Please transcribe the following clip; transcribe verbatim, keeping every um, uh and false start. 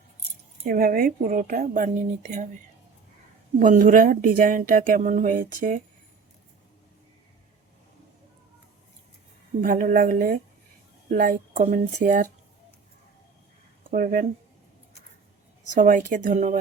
এভাবেই পুরোটা বানিয়ে নিতে হবে। বন্ধুরা, ডিজাইনটা কেমন হয়েছে? ভালো লাগলে like, comment, share করবেন। সবাইকে ধন্যবাদ।